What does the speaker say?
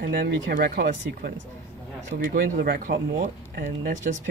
And then we can record a sequence. So we go into the record mode and let's just pick